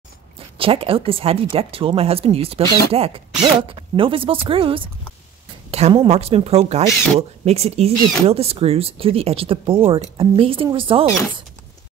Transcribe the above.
Check out this handy deck tool my husband used to build our deck. Look, no visible screws. Camo Marksman Pro Guide Tool makes it easy to drill the screws through the edge of the board. Amazing results.